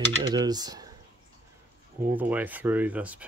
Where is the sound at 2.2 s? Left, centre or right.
Centre.